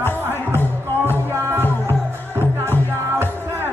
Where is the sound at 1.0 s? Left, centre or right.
Right.